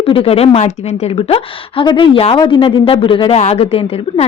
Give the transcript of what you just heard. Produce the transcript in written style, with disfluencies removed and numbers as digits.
ಬಿಡುಗಡೆ ಮಾಡ್ತೀವಿ ಅಂತ ಹೇಳ್ಬಿಟ್ಟು. ಹಾಗಾದ್ರೆ ಯಾವ ದಿನದಿಂದ ಬಿಡುಗಡೆ ಆಗುತ್ತೆ ಅಂತ ಹೇಳ್ಬಿಟ್ಟು ನಾನು.